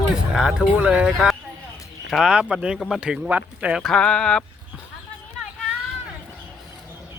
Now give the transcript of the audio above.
สาธุเลยครับ ครับ วันนี้ก็มาถึงวัดแล้วครับ